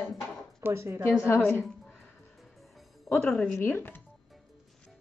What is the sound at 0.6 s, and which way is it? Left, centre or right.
Speech, right.